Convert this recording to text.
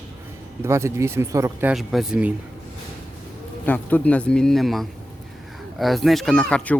28,40 теж без змін. Так, тут на змін нема. Знижка на харчування.